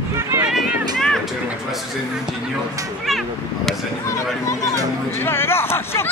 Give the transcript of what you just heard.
Hoteri mwe twasuze nnungi nnyo, abazannyi bonna bali mu mbeera nnungi.